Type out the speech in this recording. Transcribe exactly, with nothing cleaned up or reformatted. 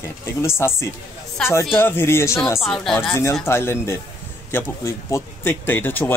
এগুলো সাসির ছয়টা ভেরিয়েশন আছে, অরিজিনাল থাইল্যান্ডের প্রত্যেকটা। এটা হচ্ছে।